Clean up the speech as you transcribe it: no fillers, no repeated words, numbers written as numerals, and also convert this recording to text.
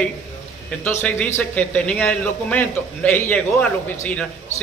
Entonces dice que tenía el documento, él llegó a la oficina.